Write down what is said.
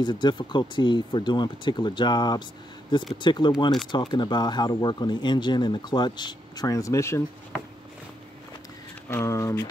Of difficulty for doing particular jobs. This particular one is talking about how to work on the engine and the clutch transmission.